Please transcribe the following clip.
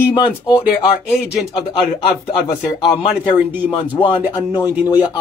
Demons out there are agents of the adversary, are monitoring demons. Want the anointing where you